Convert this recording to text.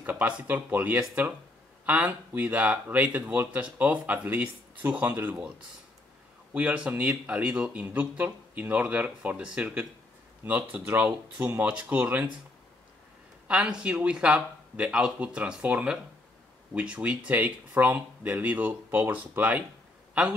Capacitor, polyester, and with a rated voltage of at least 200 volts. We also need a little inductor in order for the circuit not to draw too much current. And here we have the output transformer, which we take from the little power supply, and